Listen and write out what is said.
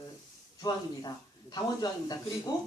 조항입니다. 당원 조항입니다. 그리고.